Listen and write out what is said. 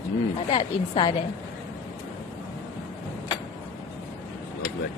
What that inside there? Lovely.